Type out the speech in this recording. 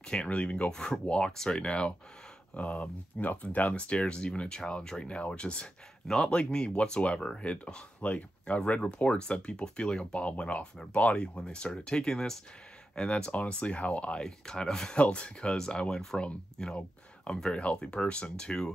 Can't really even go for walks right now. Up and down the stairs is even a challenge right now, which is not like me whatsoever. Like, I've read reports that people feel like a bomb went off in their body when they started taking this. And that's honestly how I kind of felt, because I went from, you know, I'm a very healthy person to